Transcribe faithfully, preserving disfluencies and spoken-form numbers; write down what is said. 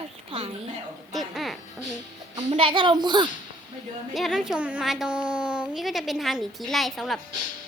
ผาย ติดอ่ะโอเค เอาไม่ได้ถ้าเรามา นี่ค่ะท่านผู้ชมมาตรงนี้ก็จะเป็นทางหนีทีไล่สำหรับ